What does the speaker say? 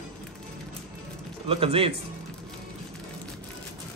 Look at this.